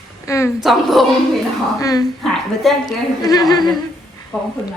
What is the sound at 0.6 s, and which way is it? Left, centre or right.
Speech, centre.